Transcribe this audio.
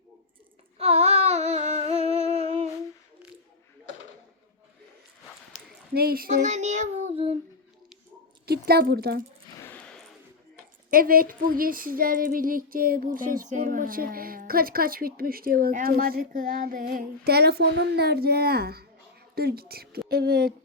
Aa, Neyse. Bana niye vurdun? Git la buradan. Evet, bugün sizlerle birlikte Bursaspor maçı kaç kaç bitmiş diye bakacağız. Telefonum nerede? Dur git. Evet.